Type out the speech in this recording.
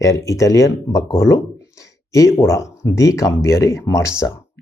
এর ইতালিয়ান বাক্য হলো È ora di cambiare marcia।